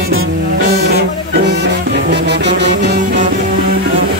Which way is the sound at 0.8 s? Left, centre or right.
Right.